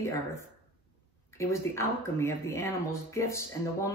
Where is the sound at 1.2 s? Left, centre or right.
Centre.